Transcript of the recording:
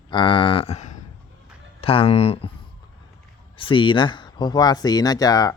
ทาง สีนะ เพราะว่าสีน่าจะ